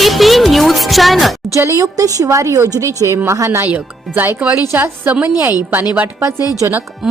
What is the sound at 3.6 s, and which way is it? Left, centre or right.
Speech, right.